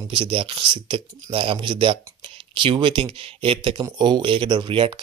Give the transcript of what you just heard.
යම්කිසි දෙයක් සිද්ධ, යම්කිසි දෙයක් කිව්වේ. ඉතින් ඒත් එක්කම ඔහු ඒකට රියැක්ට්.